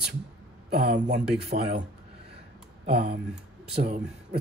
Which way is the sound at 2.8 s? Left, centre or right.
Right.